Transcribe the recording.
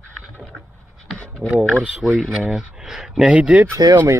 Oh, what a sweet man. Now, he did tell me